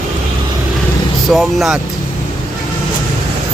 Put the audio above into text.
Somnath.